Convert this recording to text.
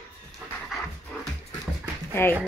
Hey.